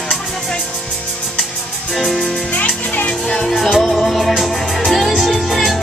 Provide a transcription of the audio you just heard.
Thank you, Lord.